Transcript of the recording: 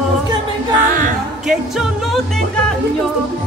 Que me engaña. Que yo no te engaño.